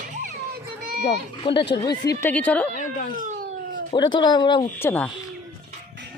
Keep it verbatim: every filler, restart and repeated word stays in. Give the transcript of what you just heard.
যাও, কোনটা চড়বে? ওই স্লিপটা কি চড়ো, ওটা তোরা ওরা উঠছে না।